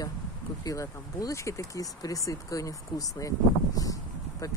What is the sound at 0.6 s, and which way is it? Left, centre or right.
Speech, left.